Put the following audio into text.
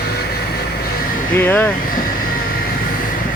พี่เอ้ย